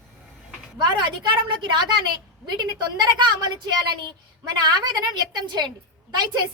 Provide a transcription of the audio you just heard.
వారు అధికారంలోకి రాగానే వీటిని తొందరగా అమలు చేయాలని మన ఆవేదన వ్యక్తం చేయండి దయచేసి.